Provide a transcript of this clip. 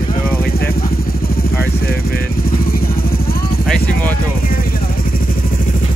Ito kay Tep R7 IC Moto.